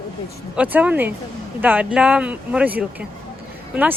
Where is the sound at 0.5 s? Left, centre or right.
Centre.